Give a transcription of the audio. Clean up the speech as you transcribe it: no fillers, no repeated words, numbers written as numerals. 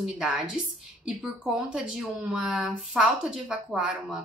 Unidades e por conta de uma falta de evacuar uma